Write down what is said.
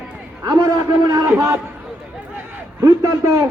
আবারও আক্রমণে আরাফাত, দুর্দান্ত।